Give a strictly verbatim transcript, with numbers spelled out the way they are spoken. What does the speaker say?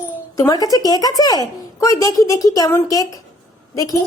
তোমার কাছে কেক আছে? কই দেখি দেখি কেমন কেক দেখি।